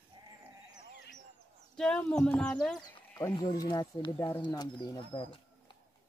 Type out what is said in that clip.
ደግሞ ምን አለ? ቆንጆ ልጅ ናት ልዳርህ ምናምን ብሎኝ ነበር።